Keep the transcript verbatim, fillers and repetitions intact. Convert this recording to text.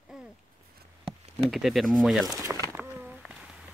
Ini kita biar memoyal.